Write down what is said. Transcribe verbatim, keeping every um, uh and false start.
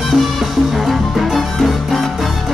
(no speech)